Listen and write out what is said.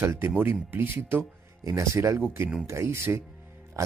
Al temor implícito en hacer algo que nunca hice, a